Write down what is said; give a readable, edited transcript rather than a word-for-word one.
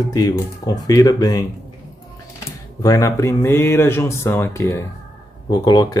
Positivo, confira bem. Vai na primeira junção aqui, ó. Vou colocar.